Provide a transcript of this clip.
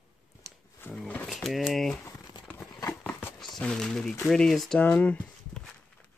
Okay, some of the nitty-gritty is done.